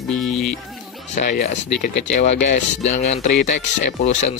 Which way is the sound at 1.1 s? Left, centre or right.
Left.